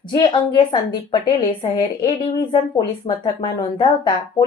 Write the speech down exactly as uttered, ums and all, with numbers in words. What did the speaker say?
જે અંગે સંદીપ પટેલે શહેર એ ડિવિઝન પોલીસ મથકમાં નોંધાવતા.